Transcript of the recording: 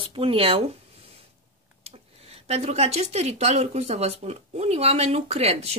Spun eu, pentru că aceste ritualuri, cum să vă spun, unii oameni nu cred și